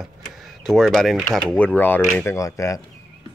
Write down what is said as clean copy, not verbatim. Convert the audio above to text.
to worry about any type of wood rot or anything like that.